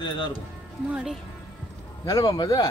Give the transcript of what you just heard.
தான் இருக்கும். மாடி. நல்ல பாம்பு அது.